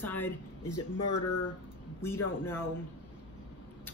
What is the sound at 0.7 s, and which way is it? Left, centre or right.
Speech, left.